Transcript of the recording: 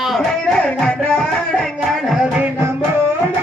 நன்றாடங்கனதினம்.